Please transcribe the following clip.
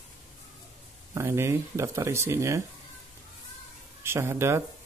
Nah, ini daftar isinya. Syahadat.